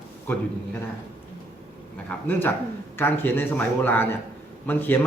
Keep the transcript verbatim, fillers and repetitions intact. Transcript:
กดหยุดอย่างนี้ก็ได้ นะครับ เนื่องจากการเขียนในสมัยโบราณเนี่ยมันเขียน